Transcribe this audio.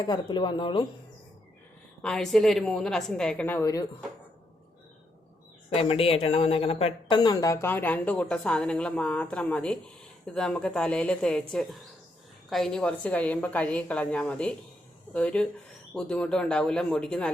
കറുപ്പിൽ വന്നോളും. ആഴ്ചയിൽ ഒരു 3 പ്രാവശ്യം തേക്കണ ഒരു റെമഡി ആയിട്ടാണ് വന്നേക്കണം. പെട്ടെന്ന് ഉണ്ടാക്കാം. 2 കൂട്ടം സാധനങ്ങൾ മാത്രം മതി. ഇത് നമുക്ക് തലയിൽ തേച്ച് കഴിഞ്ഞ് കുറച്ച് കഴിയുമ്പോൾ കഴുകി കളഞ്ഞാൽ മതി. ഒരു ബുദ്ധിമുട്ടും ഉണ്ടാവില്ല. മുടിക്ക് നല്ല.